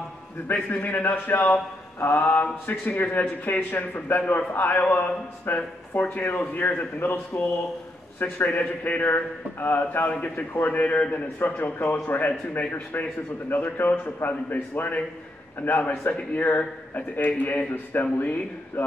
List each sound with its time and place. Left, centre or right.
0.5 s a man's voice: left
5.9 s a man's voice: left
6.3 s a man's voice: left
6.6 s a man's voice: left
10.1 s a man's voice: left